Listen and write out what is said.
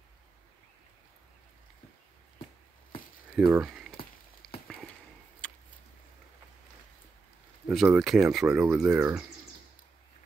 Here. There's other camps right over there.